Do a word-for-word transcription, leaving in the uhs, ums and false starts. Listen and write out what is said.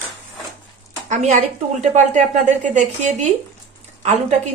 আমি আরেকটু উল্টে পাল্টে আপনাদেরকে দেখিয়ে দিই। আলুটা।